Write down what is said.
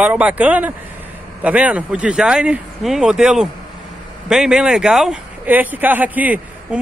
Farol bacana, tá vendo? O design, um modelo bem, bem legal. Esse carro aqui, um